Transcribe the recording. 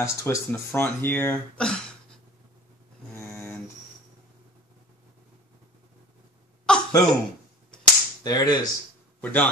Last twist in the front here. And boom. There it is. We're done.